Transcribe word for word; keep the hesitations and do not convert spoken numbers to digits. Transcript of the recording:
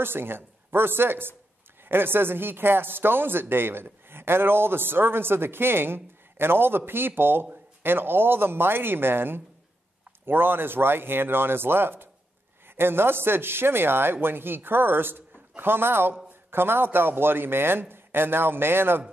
Cursing him. Verse six, and it says, and he cast stones at David and at all the servants of the king and all the people and all the mighty men were on his right hand and on his left. And thus said Shimei when he cursed, come out, come out, thou bloody man, and thou man of